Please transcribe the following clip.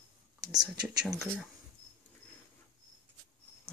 It's such a chunker.